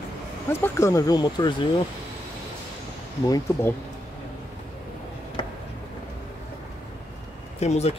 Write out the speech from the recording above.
Mas bacana, viu? Um motorzinho muito bom. Temos aqui